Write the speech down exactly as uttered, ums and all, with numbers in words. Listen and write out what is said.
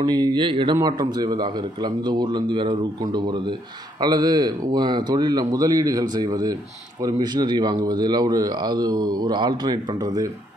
இடமாற்றம் செய்வதாக இருக்கலாம். இந்த ஊர்லேருந்து வேற ஊருக்கு கொண்டு போகிறது, அல்லது தொழிலில் முதலீடுகள் செய்வது, ஒரு மிஷினரி வாங்குவது, இல்லை ஒரு அது ஒரு ஆல்டர்னேட் பண்ணுறது.